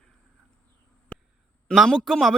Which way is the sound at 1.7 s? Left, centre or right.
Centre.